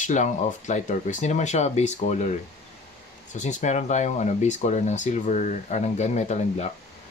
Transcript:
Lang of light turquoise. Hindi naman siya base color. So since meron tayong base color ng silver, ng gunmetal and black.